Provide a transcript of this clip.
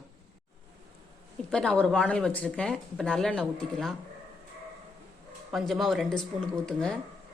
இப்போ நான் ஒரு வாணல் வச்சுருக்கேன். இப்போ நல்லெண்ணெய் ஊற்றிக்கலாம். கொஞ்சமாக ஒரு 2 ஸ்பூனுக்கு ஊற்றுங்க.